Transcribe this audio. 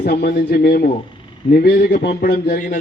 సంబంధించి మేము నివేదిక పంపడం జరిగినది.